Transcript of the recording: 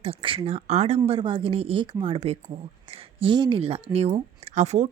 ತಕ್ಷಣ ಆಡಂಬರವಾಗಿಯೇ ಏಕೆ ಮಾಡಬೇಕು? ಏನಿಲ್ಲ, ನೀವು ಆ ಫೋಟೋ.